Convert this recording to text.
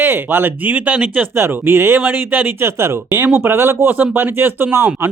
వాళ్ళ జీవితాన్ని ఇచ్చేస్తారు. మీరేం అడిగితే అది ఇచ్చేస్తారు. మేము ప్రజల కోసం పనిచేస్తున్నాం.